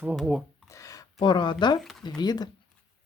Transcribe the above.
Твого. Порада від.